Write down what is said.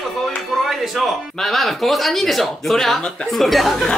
そういう頃合いでしょう。まあまあまあ、この3人でしょ。そりゃ。そりゃ。